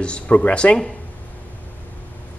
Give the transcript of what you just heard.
Progressing.